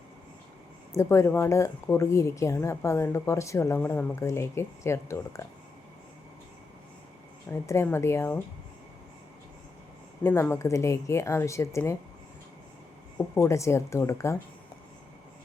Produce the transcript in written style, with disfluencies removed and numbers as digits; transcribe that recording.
ഇതിപ്പോൾ ഒരുപാട് കുറുകിയിരിക്കുകയാണ്. അപ്പോൾ അതുകൊണ്ട് കുറച്ച് വെള്ളം കൂടെ നമുക്കിതിലേക്ക് ചേർത്ത് കൊടുക്കാം. ഇത്രയും മതിയാവും. ഇനി നമുക്കിതിലേക്ക് ആവശ്യത്തിന് ഉപ്പൂടെ ചേർത്ത് കൊടുക്കാം.